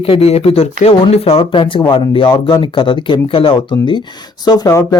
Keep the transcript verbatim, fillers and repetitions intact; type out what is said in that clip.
DAP దొరికితే only flower ప్లాంట్స్కి వాడండి, organic కదా, అది కెమికలే అవుతుంది. So flower plant.